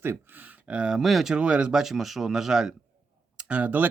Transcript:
Тим, ми черговий раз бачимо, що, на жаль, далеко.